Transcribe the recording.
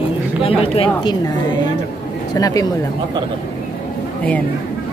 Number 29. So, hanapin mo lang. Ayan.